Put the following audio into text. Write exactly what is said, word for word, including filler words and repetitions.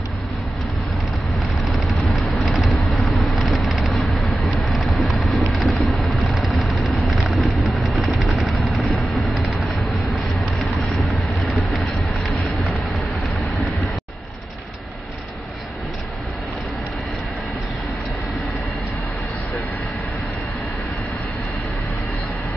Seven.